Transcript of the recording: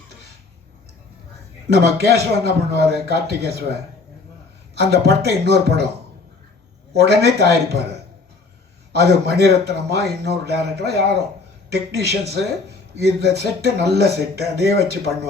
நம்ம கேசவன் என்ன பண்ணுவார், கார்த்திகேசவன் அந்த படத்தை இன்னொரு படம் உடனே தயாரிப்பார். அது மணிரத்னமாக இன்னொரு டைரக்டராக யாரோ டெக்னீஷியன்ஸு இந்த செட்டு நல்ல செட்டு அதே வச்சு பண்ணுவார்.